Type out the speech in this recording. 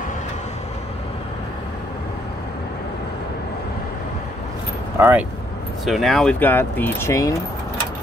All right, so now we've got the chain.